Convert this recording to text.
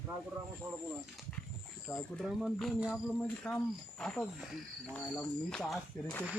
Trichoderma सोडा पुन्हा. Trichoderma दोन्ही आपलं म्हणजे काम आता मला मी तर आश्चर्यचकित.